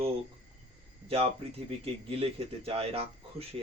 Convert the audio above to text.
যা পৃথিবীকে গিলে খেতে চায় রাক্ষসের।